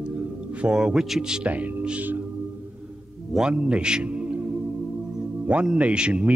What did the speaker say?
For which it stands, one nation, one nation.